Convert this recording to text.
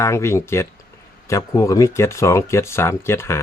างวิ่ง 7 จับคู่ก็มี 72 73 75